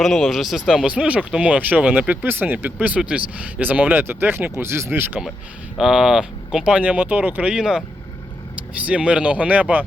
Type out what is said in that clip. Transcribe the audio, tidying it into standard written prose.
Повернули вже систему знижок, тому якщо ви не підписані, підписуйтесь і замовляйте техніку зі знижками. Компанія "Мотор Україна". Всім мирного неба.